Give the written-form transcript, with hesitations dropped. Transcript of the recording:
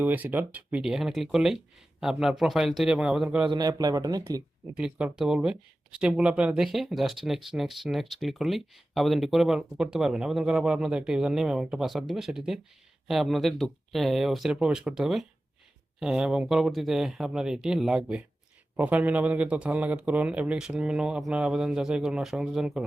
.duac.bd। এখানে ক্লিক করলেই আপনার প্রোফাইল তৈরি এবং আবেদন করার জন্য অ্যাপ্লাই বাটনে ক্লিক ক্লিক করতে বলবে। স্টেপগুলো আপনারা দেখে just next next next click করলেই আবেদনটি করতে পারবেন। আবেদন করার পর আপনাদের একটা ইউজার নেম এবং একটা পাসওয়ার্ড দিবে, সেটিতে আপনাদের ওয়েবসাইটে প্রবেশ করতে হবে এবং পরবর্তীতে আপনার এটি লাগবে। প্রোফাইল মেনু আবেদনকে তথ্য হালনাগাদ করুন, অ্যাপ্লিকেশন মেনু আপনার আবেদন যাচাই করুন আর সংযোজন করুন।